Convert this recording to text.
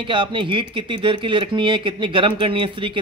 कि आपने हीट कितनी देर के लिए रखनी है, कितनी गर्म करनी है इस तरीके।